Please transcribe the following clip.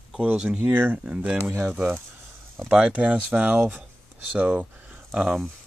Coils in here, and then we have a bypass valve. So